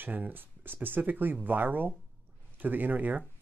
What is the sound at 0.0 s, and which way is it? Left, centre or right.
Speech, right.